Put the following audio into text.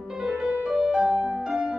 (no speech)